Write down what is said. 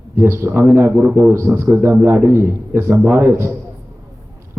જે સ્વામિનારાયણ ગુરુકુળ સંસ્કૃતધામ લાડવી એ સંભાળે છે.